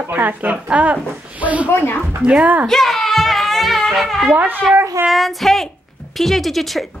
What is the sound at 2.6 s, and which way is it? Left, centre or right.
Music, centre.